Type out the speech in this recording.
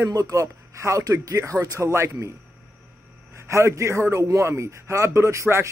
Look up how to get her to like me, how to get her to want me, how to build attraction.